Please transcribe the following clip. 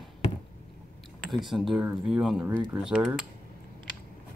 Fixing to do a review on the Ruger Reserve.